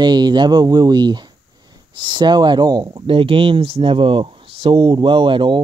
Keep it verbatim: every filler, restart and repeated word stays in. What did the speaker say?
They never really sell at all. Their games never sold well at all.